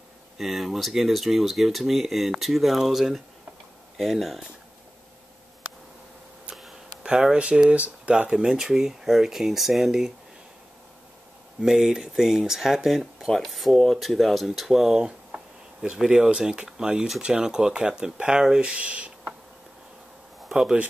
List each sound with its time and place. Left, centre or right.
0.4 s speech: centre
7.0 s speech: centre
11.6 s speech: centre
20.4 s a sound: centre